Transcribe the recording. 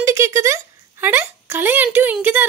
கேக்குது. அட கலை ஆண்டியும் இங்கதான்.